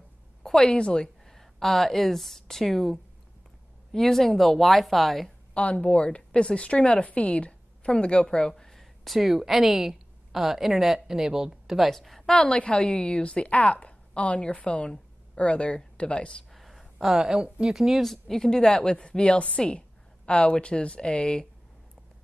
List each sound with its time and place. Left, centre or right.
0.4 s a sound: centre
0.7 s a woman's voice: left
1.2 s a woman's voice: centre
5.5 s a woman's voice: left; by 8.8 s centre
9.0 s a woman's voice: centre
12.0 s a woman's voice: centre
12.4 s a woman's voice: left
16.5 s a sound: centre
17.1 s a woman's voice: centre
17.6 s a woman's voice: centre
18.0 s a woman's voice: centre; by 21.5 s left